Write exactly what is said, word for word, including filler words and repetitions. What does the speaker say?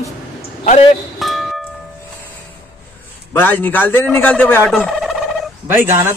अरे भाई आज निकालते नहीं निकालते भाई ऑटो? भाई गाना।